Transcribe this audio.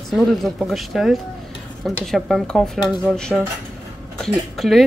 Nudelsuppe gestellt und ich habe beim Kaufland solche Klöße.